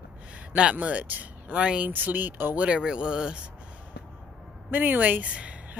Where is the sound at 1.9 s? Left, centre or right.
Right.